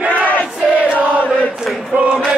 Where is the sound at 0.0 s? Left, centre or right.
Right.